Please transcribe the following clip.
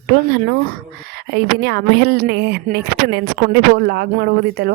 ನಾನು ಇದ್ದೀನಿ. ಆಮೇಲೆ ನೆಕ್ಸ್ಟ್ ನೆನೆಸ್ಕೊಂಡೆ, ಲಾಗ್ ಮಾಡ್ಬೋದಿತ್ತಲ್ವ.